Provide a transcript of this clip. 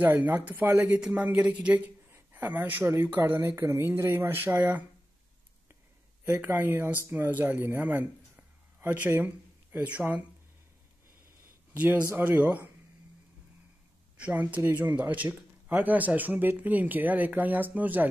Özelliğini aktif hale getirmem gerekecek. Hemen şöyle yukarıdan ekranımı indireyim aşağıya. Ekran yansıtma özelliğini hemen açayım. Evet, şu an cihaz arıyor. Şu an televizyonum da açık. Arkadaşlar, şunu belirtmeliyim ki eğer ekran yansıtma özelliği